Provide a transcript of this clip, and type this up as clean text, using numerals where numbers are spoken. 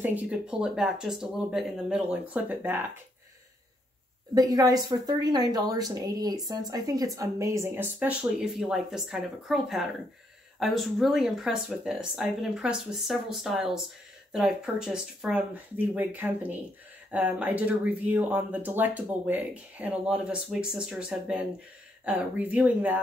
Think you could pull it back just a little bit in the middle and clip it back. But you guys, for $39.88, I think it's amazing, especially if you like this kind of a curl pattern. I was really impressed with this. I've been impressed with several styles that I've purchased from the wig company. I did a review on the Delectable wig, and a lot of us wig sisters have been reviewing that.